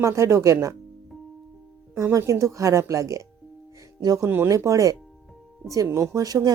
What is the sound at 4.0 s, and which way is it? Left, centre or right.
Speech, right.